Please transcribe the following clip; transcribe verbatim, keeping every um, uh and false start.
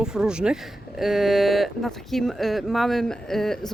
Różnych na takim małym.